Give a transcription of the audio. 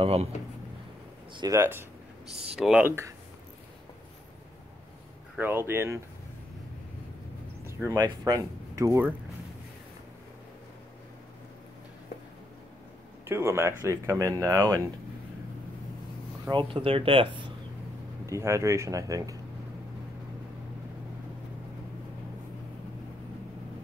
Of them. See that slug crawled in through my front door? Two of them actually have come in now and crawled to their death. Dehydration, I think.